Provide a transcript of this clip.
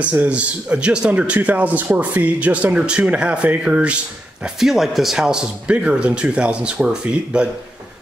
This is just under 2,000 square feet, just under 2.5 acres. I feel like this house is bigger than 2,000 square feet, but